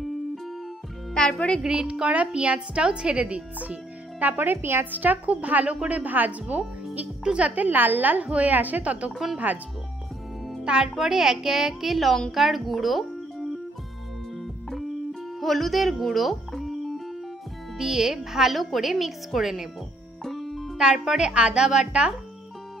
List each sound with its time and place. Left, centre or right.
1.1 s speech: centre
1.6 s a woman's voice: right
4.2 s speech: right
4.9 s a woman's voice: right
7.3 s a woman's voice: right
7.6 s a woman's voice: right
10.6 s a child's voice: right
11.0 s a woman's voice: centre
15.4 s speech: centre
17.7 s a woman's voice: centre
20.2 s music: centre
20.7 s speech: centre
21.2 s a woman's voice: right